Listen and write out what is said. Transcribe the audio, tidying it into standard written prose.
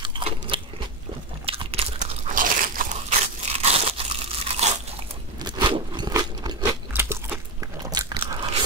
(no speech)